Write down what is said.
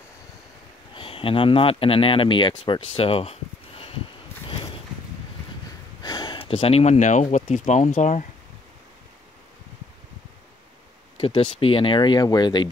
And I'm not an anatomy expert, so does anyone know what these bones are? Could this be an area where they